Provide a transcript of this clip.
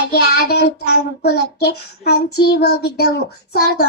ಆಡಳಿತ ಅನುಕೂಲಕ್ಕೆ ಹಂಚಿ ಹೋಗಿದ್ದವು. ಸಾವಿರದ.